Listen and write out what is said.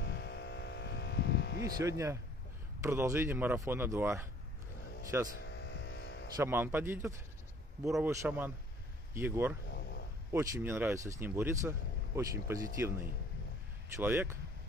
И сегодня продолжение марафона 2. Сейчас шаман подъедет, буровой шаман Егор. Очень мне нравится с ним буриться. Очень позитивный человек.